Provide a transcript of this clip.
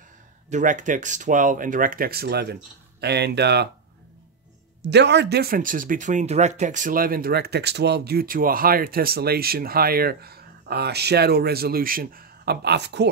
DirectX 12 and DirectX 11. And there are differences between DirectX 11 and DirectX 12 due to a higher tessellation, higher shadow resolution. Of course.